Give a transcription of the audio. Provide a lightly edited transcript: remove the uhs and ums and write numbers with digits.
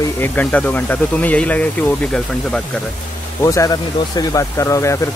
1 घंटा 2 घंटा, तो तुम्हें यही लगेगा कि वो भी गर्लफ्रेंड से बात कर रहा है, वो शायद अपने दोस्त से भी बात कर रहा होगा या फिर।